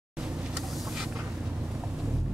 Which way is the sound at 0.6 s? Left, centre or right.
Centre.